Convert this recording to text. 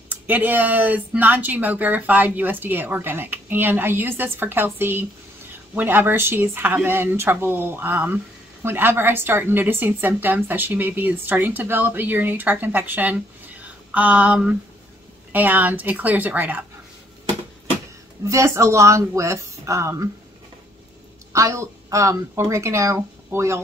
It is non-GMO verified USDA organic, and I use this for Kelsey whenever she's having trouble, whenever I start noticing symptoms that she may be starting to develop a urinary tract infection, and it clears it right up. This, along with oregano oil.